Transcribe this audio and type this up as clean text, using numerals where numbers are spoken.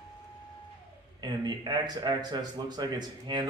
And the x-axis looks like it's handled.